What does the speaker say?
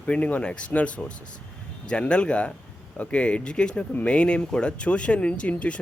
Depending on external sources. జనరల్గా okay, education యొక్క main aim కూడా ట్యూషన్ నుంచి ఇన్స్టిట్యూషన్.